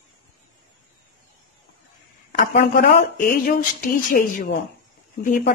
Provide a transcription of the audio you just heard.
ଆପଣଙ୍କର ଏଇ ଯୋଉ ଷ୍ଟିଚ୍ ହେଇଯିବ ଭି।